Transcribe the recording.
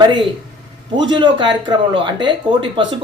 మరి పూజలో కార్యక్రమంలో అంటే కోటి పసుపు.